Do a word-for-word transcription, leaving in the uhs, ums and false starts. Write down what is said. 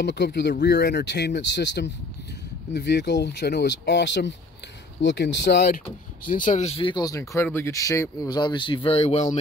Equipped with a rear entertainment system in the vehicle, which I know is awesome. Look inside. So the inside of this vehicle is in incredibly good shape. It was obviously very well